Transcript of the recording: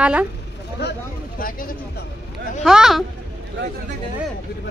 आला। हाँ।